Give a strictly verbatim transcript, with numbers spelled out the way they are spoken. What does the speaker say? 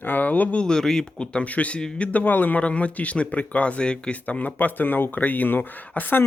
Ловили рибку, там щось віддавали маразматичні прикази якісь там напасти на Україну, а самі.